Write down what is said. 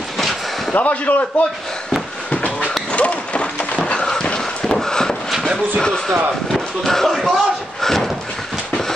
Dáváš ji dole, pojď! Nemusí to stát. Polož!